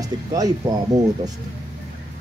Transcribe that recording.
Kaipaa muutosta.